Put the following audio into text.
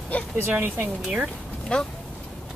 Yeah. Is there anything weird? No.